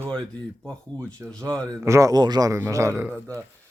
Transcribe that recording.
Називають її пахуча, жарена. О, жарена, жарена. Да.